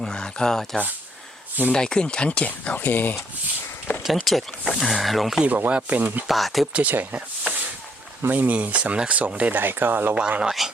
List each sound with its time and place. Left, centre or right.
0.0 s speech: centre
4.0 s speech: centre
5.4 s speech: right
6.2 s speech: centre
6.7 s speech: right
10.2 s speech: centre